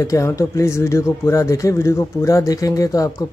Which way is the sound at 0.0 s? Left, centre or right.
Left.